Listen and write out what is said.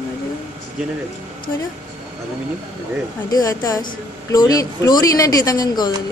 Oksigen ada. Tu ada. Aluminium ada. Ada atas. Klorin, klorin ada tangan kau tadi.